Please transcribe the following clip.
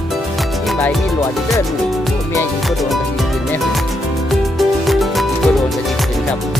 มีใบมีหลอดอยู่เด้อลูกแม่อีกก็โดนก็สิขึ้นแน่ อีกก็โดนก็สิขึ้นครับ